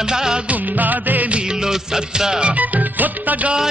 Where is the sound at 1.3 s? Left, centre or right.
Right.